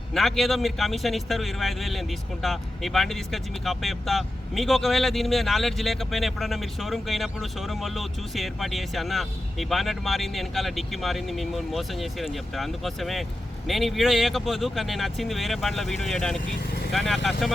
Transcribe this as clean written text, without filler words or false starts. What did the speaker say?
నాకేదో మీరు కమిషన్ ఇస్తారు, 25,000 నేను తీసుకుంటా, మీ బండి తీసుకొచ్చి మీకు అప్ప చెప్తా. మీకు ఒకవేళ దీని మీద నాలెడ్జ్ లేకపోయినా ఎప్పుడన్నా మీరు షోరూమ్కి అయినప్పుడు షోరూమ్ వాళ్ళు చూసి ఏర్పాటు చేసి, అన్న మీ బానట్ మారింది, వెనకాల డిక్కీ మారింది, మిమ్మల్ని మోసం చేసిరని చెప్తారు. అందుకోసమే నేను ఈ వీడియో చేయకపోదు, కానీ నేను వచ్చింది వేరే బండ్ల వీడియో చేయడానికి. కానీ ఆ కస్టమర్.